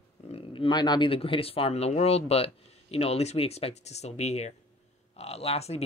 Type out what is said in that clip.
It might not be the greatest farm in the world, but, you know, at least we expect it to still be here. Lastly,